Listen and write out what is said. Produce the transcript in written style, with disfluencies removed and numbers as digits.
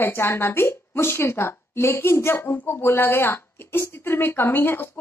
पहचानना भी मुश्किल था। लेकिन जब उनको बोला गया कि इस चित्र में कमी है, उसको।